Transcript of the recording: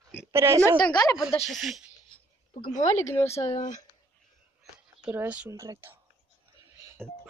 Pero eso. No está acá la pantalla así. Porque más vale que no salga. Pero es un reto.